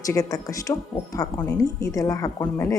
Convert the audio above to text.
ರುಚಿಗೆ ತಕ್ಕಷ್ಟು ಉಪ್ಪು ಹಾಕ್ಕೊಂಡಿನಿ. ಇದೆಲ್ಲ ಹಾಕ್ಕೊಂಡ್ಮೇಲೆ.